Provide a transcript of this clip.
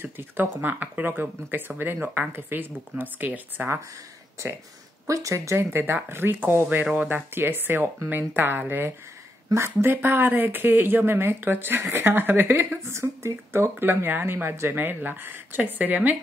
Su TikTok, ma a quello che sto vedendo anche Facebook non scherza. Cioè, qui c'è gente da ricovero, da TSO mentale, ma ve pare che io mi metto a cercare su TikTok la mia anima gemella? Cioè, seriamente?